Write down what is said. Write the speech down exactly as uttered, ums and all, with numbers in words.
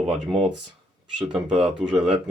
Moc przy temperaturze letniej.